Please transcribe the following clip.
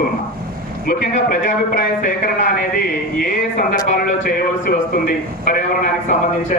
ముఖ్యంగా ప్రజాభిప్రాయ సేకరణ అనేది ఏ ఏ సందర్భాలలో చేయవలసి వస్తుంది పర్యావరణానికి సంబంధించి?